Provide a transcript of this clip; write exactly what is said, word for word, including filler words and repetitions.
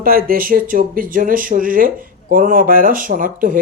দেশে চব্বিশ জনের শরীরে করোনা ভাইরাস শনাক্ত হয়েছে।